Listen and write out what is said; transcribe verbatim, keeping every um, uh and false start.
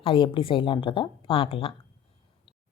அது எப்படி செய்யலான்றதை பார்க்கலாம்.